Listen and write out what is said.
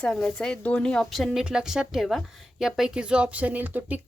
सांगायचं आहे. दोन्ही ऑप्शन नीट लक्षात ठेवा. यापैकी जो ऑप्शन येईल तो टिक.